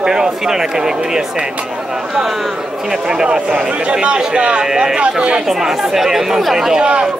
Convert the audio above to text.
Però fino alla categoria senior, fino a 34 anni, perché invece il campionato master è a Manfredonia.